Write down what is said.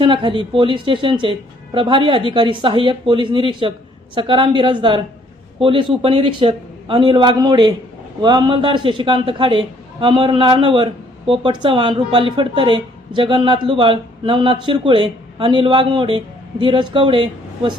मार्गदर्शनाखाली पोलीस स्टेशनचे प्रभारी अधिकारी सहाय्यक पोलीस निरीक्षक सखाराम बिराजदार, पोलीस उपनिरीक्षक अनिल वाघमोडे व अंमलदार शशिकांत खाडे, अमर नारनवर, पोपट चव्हाण, रुपाली फडतरे, जगन्नाथ लुबाळ, नवनाथ शिरकुळे, अनिल वाघमोडे, धीरज कवडे व.